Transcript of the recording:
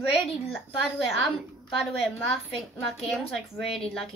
Really, by the way, my game's like really laggy.